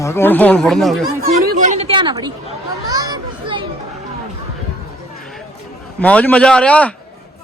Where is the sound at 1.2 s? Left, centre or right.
Right.